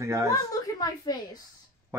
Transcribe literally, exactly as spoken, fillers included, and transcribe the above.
Guys. One look at my face.